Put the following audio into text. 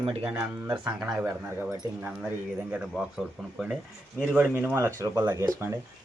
కానీ అందరు సంకనాగా పెడుతున్నారు కాబట్టి ఇంక అందరూ ఈ విధంగా అయితే బాక్స్ ఒకటి కొనుక్కోండి. మీరు కూడా మినిమం 1,00,000 రూపాయలు దాకా వేసుకోండి.